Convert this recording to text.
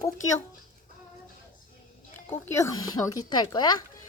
꼬끼오. 꼬끼오 먹이 탈 거야?